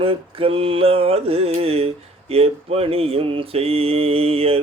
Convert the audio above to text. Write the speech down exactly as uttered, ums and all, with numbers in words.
உனக்கல்லாது எப்பணியும் செய்ய.